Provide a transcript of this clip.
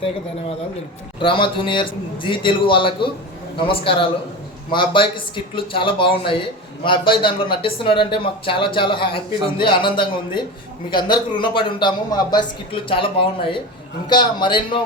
ప్రత్యేక ధన్యవాదాలు తెలుపుతున్నాను. Drama juniors G Telugu వాళ్ళకు నమస్కారాలు. మా అబ్బాయికి స్కిట్లు చాలా బాగున్నాయి. మా అబ్బాయి దాంట్లో నటిస్తున్నాడంటే మాకు చాలా చాలా హ్యాపీగా ఉంది, ఆనందంగా ఉంది. మీకు అందరికీ రుణపడి ఉంటాము. మా అబ్బాయి స్కిట్లు చాలా బాగున్నాయి. ఇంకా మరెన్నో.